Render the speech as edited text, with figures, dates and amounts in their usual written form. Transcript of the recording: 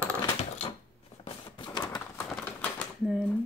And then